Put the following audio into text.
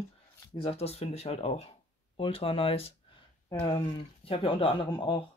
Wie gesagt, das finde ich halt auch ultra nice. Ich habe ja unter anderem auch